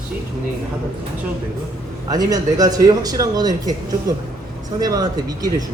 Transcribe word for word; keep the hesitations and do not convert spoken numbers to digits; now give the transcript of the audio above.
종댕이를 하든지 하셔도 되고요. 아니면 내가 제일 확실한 거는 이렇게 조금 상대방한테 미끼를 주는.